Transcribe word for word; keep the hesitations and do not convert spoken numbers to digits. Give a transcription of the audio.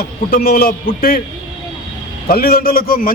కుటుంబంలో పుట్టి తల్లిదండ్రులకు.